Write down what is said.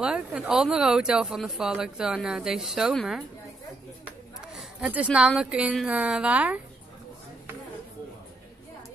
Een ander Hotel van de Valk dan deze zomer. Het is namelijk in waar?